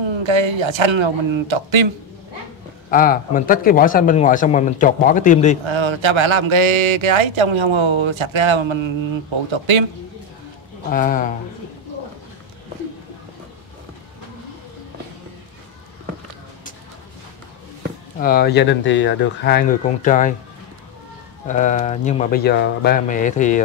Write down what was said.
Cái vỏ xanh rồi mình chọt tim. À, mình tách cái vỏ xanh bên ngoài xong rồi mình chọt bỏ cái tim đi. Cho bà làm cái ấy trong xong rồi sạch ra là mình phụ chọt tim. À. Gia đình thì được hai người con trai, nhưng mà bây giờ ba mẹ thì.